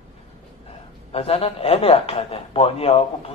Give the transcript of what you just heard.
여자는 애매약해야 돼. 머니하고.